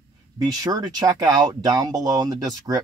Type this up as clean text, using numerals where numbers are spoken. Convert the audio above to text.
Be sure to check out down below in the description.